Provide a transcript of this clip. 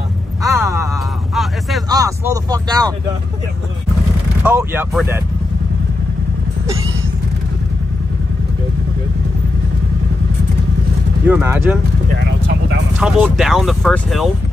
It says, slow the fuck down. It does. Yeah, really. Oh, yep, we're dead. Good, we're good. You imagine? Yeah, I know, tumble down the Tumble down the first hill.